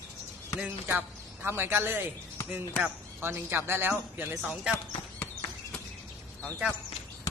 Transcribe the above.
หนึ่งจับทำเหมือนกันเลยหนึ่งจับพอหนึ่งจับได้แล้ว เปลี่ยนเป็นสองจับ สองจับ